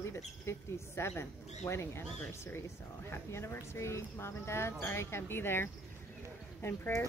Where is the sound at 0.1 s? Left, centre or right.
Left.